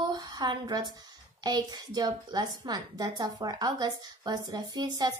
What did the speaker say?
208 jobs last month. Data for August was revised.